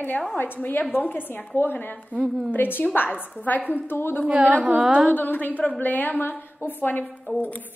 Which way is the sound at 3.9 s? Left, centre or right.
Left.